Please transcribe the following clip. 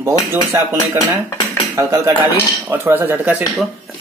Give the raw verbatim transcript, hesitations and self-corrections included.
बहुत जोर से आपको नहीं करना है, हल्का हल्का डालिए और थोड़ा सा झटका से इसको।